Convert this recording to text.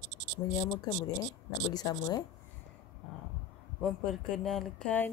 Menyamakan boleh eh? Nak bagi sama eh. Memperkenalkan.